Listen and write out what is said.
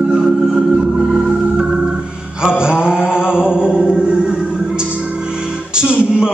About tomorrow.